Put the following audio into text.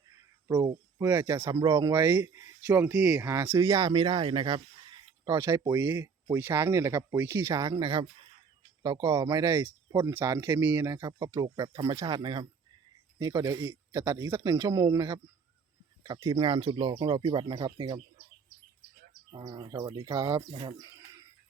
ปลูกเพื่อจะสำรองไว้ช่วงที่หาซื้อหญ้าไม่ได้นะครับ ก็ใช้ปุ๋ยช้างเนี่ยแหละครับ ปุ๋ยขี้ช้างนะครับ เราก็ไม่ได้พ่นสารเคมีนะครับ ก็ปลูกแบบธรรมชาตินะครับ นี่ก็เดี๋ยวอีกจะตัดอีกสัก1 ชั่วโมงนะครับ กับทีมงานสุดหล่อของเราพี่บัตรนะครับนี่ครับ สวัสดีครับนะครับ